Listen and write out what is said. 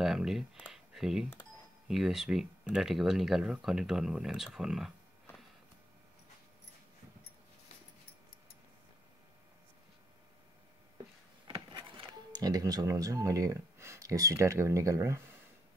हामीले फेरि USB data cable निकालेर कनेक्ट गर्नुपर्ने हुन्छ फोनमा। यहाँ देख्न सक्नुहुन्छ मैले USB data cable निकालेर।